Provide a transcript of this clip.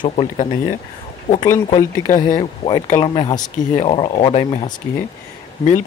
Quality का नहीं है, ओकलैंड क्वालिटी का है। वाइट कलर में हस्की है और ऑडाई में हस्की है। मेल।